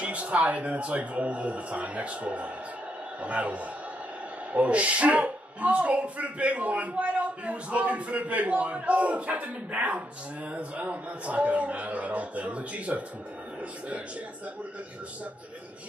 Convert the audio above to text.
Chiefs tie it, then it's like overtime. Next score wins. No matter what. Oh, shit! He was going for the big one. He was looking for the big one. Oh, kept him in bounds. Yeah, that's not going to matter, I don't think. The Chiefs have 2 timeouts. Chance that would have been intercepted, and he